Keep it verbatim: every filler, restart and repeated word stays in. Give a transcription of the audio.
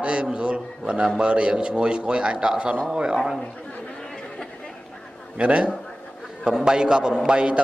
ទេមិនស្រួលបើណាមើលរៀងឈ្ងុយឈ្ងុយអាចដកសិនអូយអស់ឃើញទេប្រាំបីក៏ប្រាំបីទៅ។